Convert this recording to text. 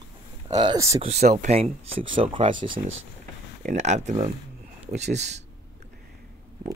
Sickle cell pain, sickle cell crisis in the abdomen, which is